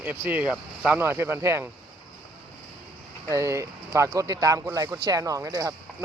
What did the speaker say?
FC ครับสาวน้อยเพชรบ้านแพง ฝากกดติดตามกดไลค์กดแชร์น้องด้วยครับ.